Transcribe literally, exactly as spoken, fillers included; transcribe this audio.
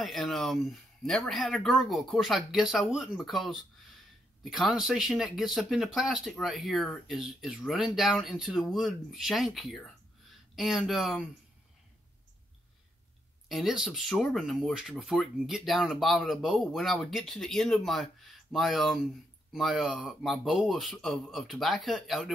And um, never had a gurgle. Of course, I guess I wouldn't, because the condensation that gets up in the plastic right here is, is running down into the wood shank here. And, um, and it's absorbing the moisture before it can get down to the bottom of the bowl. When I would get to the end of my, my, um, my, uh, my bowl of, of, of tobacco, I